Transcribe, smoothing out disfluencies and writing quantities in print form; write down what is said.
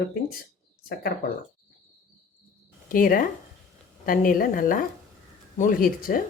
ஒரு பிஞ்ச் சர்க்கரை போடலாம். கீரை தண்ணியில் நல்லா மூழ்கிருச்சு.